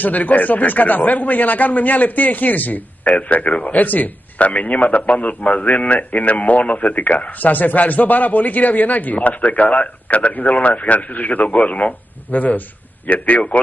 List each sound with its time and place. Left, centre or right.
0.0 s a man's voice: left